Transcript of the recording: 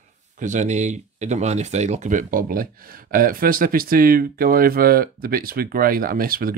Because only, I don't mind if they look a bit bobbly. First step is to go over the bits with grey that I missed with the